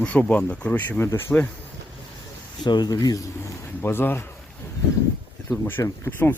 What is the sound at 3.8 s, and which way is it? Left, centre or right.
Speech, left.